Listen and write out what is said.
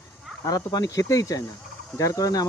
তারা তো পানি খেতেই চায় না, যার কারণে।